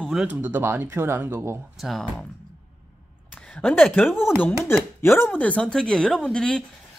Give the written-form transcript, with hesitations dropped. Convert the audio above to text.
부분을 좀 더 많이 표현하는 거고. 자, 근데 결국은 농민들 여러분들 선택이에요. 여러분들이.